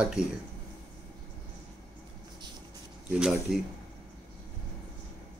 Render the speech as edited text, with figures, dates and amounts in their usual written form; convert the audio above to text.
लाठी है, ये लाठी।